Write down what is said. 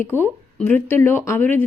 మీకు వృత్తుల్లో అభివృద్ధి.